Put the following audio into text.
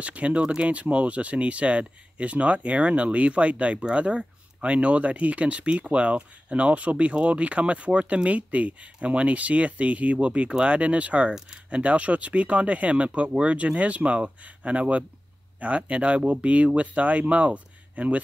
Kindled against Moses, and he said, Is not Aaron the Levite thy brother? I know that he can speak well, and also, behold, he cometh forth to meet thee. And when he seeth thee, he will be glad in his heart. And thou shalt speak unto him, and put words in his mouth, and I will be with thy mouth, and with